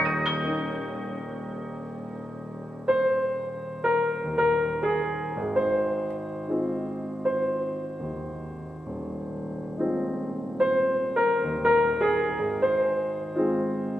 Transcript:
(no speech)